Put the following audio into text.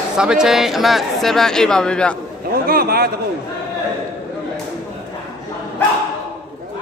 စာပချင်းအမတ်7 8ပါပဲဗျ။ တဘုံကောပါတဘုံ။